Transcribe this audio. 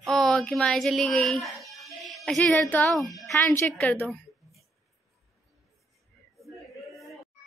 ओ कि माँ चली गई। अच्छा इधर तो आओ, हैंड शेक कर दो।